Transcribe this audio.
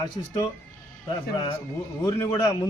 ఆశిస్తూ ఊరిని కూడా.